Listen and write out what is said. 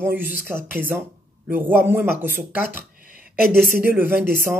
Eu jusqu'à présent, le roi Moué Makosso IV, est décédé le 20 décembre.